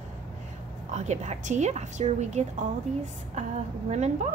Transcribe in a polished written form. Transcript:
I'll get back to you after we get all these lemon balls.